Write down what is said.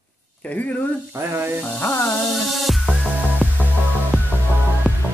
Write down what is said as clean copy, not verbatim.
Kan I hygge jer derude? Hej hej. Hej hej.